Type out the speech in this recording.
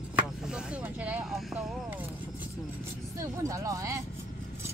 Tôi sư mình sẽ đây ông tô. Sư vẫn đã lò ấy.